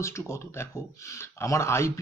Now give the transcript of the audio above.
Two কত? দেখো, আমার আইপি।